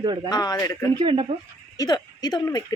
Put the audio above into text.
ആ, അതെടുക്കാം. എനിക്ക് വേണ്ടപ്പോ. ഇതൊന്ന് വെക്ക്.